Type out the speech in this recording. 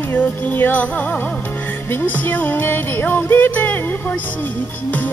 行，人生的路你变化失去。